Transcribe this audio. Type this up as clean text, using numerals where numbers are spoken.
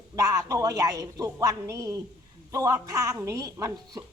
ด่าตัวใหญ่สุวรรณีตัวข้างนี้มัน